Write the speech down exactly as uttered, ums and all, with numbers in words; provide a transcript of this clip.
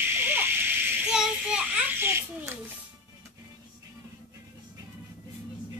Look, there's the apple tree.